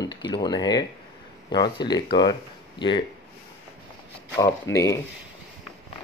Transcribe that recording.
मुंतकिल होना है। यहाँ से लेकर ये आपने।